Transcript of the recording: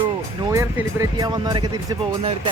New year celebrate ചെയ്യാൻ വന്നവരൊക്കെ തിരിച്ച് പോകുന്ന ഒരു.